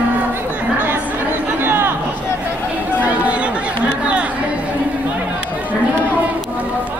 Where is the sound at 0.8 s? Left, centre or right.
Right.